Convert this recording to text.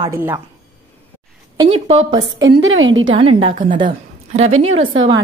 പാടില്ല. ഇനി പേർപ്പസ്, എന്തിനു വേണ്ടിയിട്ടാണ് ഉണ്ടാക്കുന്നത്? Revenue reserve.